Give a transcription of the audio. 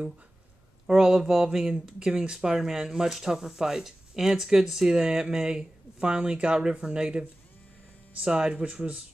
Are all evolving and giving Spider-Man a much tougher fight. And it's good to see that Aunt May finally got rid of her negative side, which was